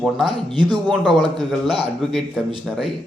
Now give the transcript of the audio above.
போனால் இது போன்ற வழக்குகளில் அட்வொகேட் கமிஷனரை.